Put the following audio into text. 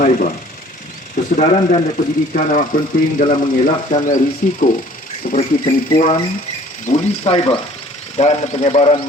Siber. Kesedaran dan pendidikan amat penting dalam mengelakkan risiko seperti penipuan, buli siber dan penyebaran.